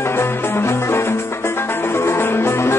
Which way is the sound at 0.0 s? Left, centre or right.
Left.